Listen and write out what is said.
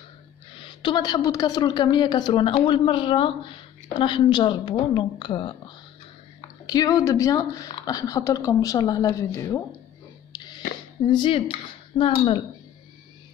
نتوما تحبوا تكثروا الكمية كثروا، أنا أول مرة راح نجربو، donc كي يعود bien راح نحط لكم ان شاء الله la vidéo. نزيد نعمل.